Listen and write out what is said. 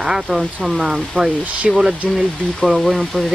Insomma, poi scivola giù nel vicolo, voi non potete.